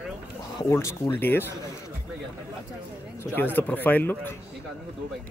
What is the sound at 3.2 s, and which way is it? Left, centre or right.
Speech, left.